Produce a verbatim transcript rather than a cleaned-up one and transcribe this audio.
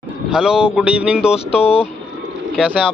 Hello good evening दोस्तों, कैसे हैं आप?